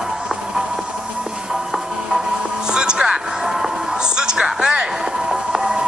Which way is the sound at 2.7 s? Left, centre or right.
Centre.